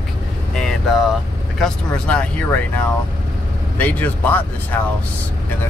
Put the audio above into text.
And the customer's not here right now. They just bought this house and they're